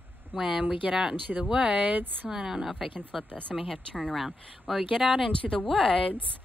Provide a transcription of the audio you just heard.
When we get out into the woods, I don't know if I can flip this, I may have to turn around. When we get out into the woods,